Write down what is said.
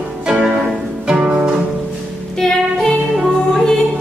Der Pinguin.